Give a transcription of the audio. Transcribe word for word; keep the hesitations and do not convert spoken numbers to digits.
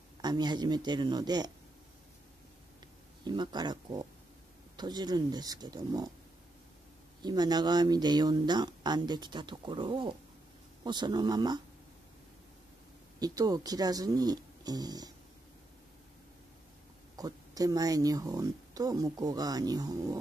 編み始めてるので、今からこう閉じるんですけども、今長編みでよん段編んできたところをもうそのまま糸を切らずに、えー、こ手前にほんと向こう側にほんを。